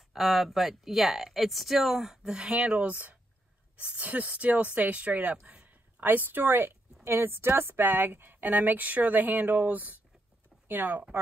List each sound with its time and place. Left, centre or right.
0.1 s a woman's voice: centre; by 11.1 s right